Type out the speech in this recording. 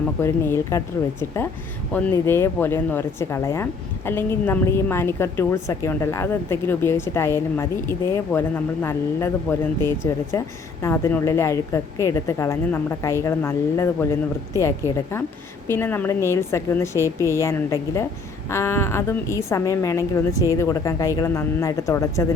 നമുക്കൊരു nail cutter വെച്ചിട്ട് ഒന്ന് ഇതേപോലെ ഒന്ന് ഉരച്ച് കളയാം. അല്ലെങ്കിൽ നമ്മൾ ഈ മാനിക്യൂർ ടൂൾസൊക്കെ ഉണ്ടല്ലോ, അതെന്തെങ്കിലും ഉപയോഗിച്ചിട്ടായാലും മതി. ഇതേപോലെ നമ്മൾ നല്ലതുപോലെ ഒന്ന് തേച്ച് ഉരച്ച് നഖത്തിനുള്ളിലെ അഴുക്കൊക്കെ എടുത്ത് കളഞ്ഞ് നമ്മുടെ കൈകൾ നല്ലതുപോലെ ഒന്ന് വൃത്തിയാക്കിയെടുക്കാം. പിന്നെ നമ്മുടെ നെയിൽസൊക്കെ ഒന്ന് ഷേപ്പ് ചെയ്യാനുണ്ടെങ്കിൽ അതും ഈ സമയം വേണമെങ്കിൽ ഒന്ന് ചെയ്ത് കൊടുക്കാം. കൈകൾ നന്നായിട്ട് തുടച്ചതിന്.